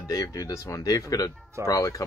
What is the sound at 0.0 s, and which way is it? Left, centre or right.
Speech, left.